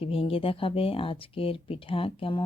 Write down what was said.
ভেঙে দেখাবে আজকের পিঠা কেমন।